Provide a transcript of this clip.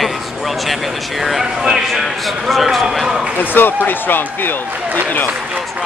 He's world champion this year and deserves to win. And still a pretty strong field, you know. Still a strong.